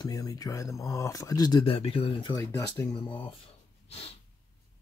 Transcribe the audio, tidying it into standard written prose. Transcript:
Let me dry them off. I just did that because I didn't feel like dusting them off.